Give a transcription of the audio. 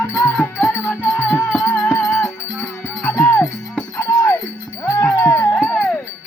அடே அடே.